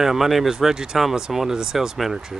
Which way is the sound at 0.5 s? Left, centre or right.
Centre.